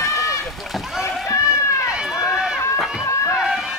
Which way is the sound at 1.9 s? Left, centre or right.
Centre.